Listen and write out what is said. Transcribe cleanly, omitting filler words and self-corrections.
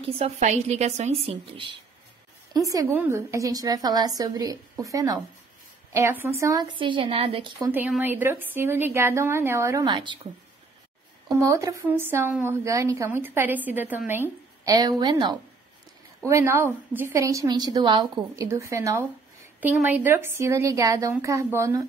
Que só faz ligações simples. Em segundo, a gente vai falar sobre o fenol. É a função oxigenada que contém uma hidroxila ligada a um anel aromático. Uma outra função orgânica muito parecida também é o enol. O enol, diferentemente do álcool e do fenol, tem uma hidroxila ligada a um carbono.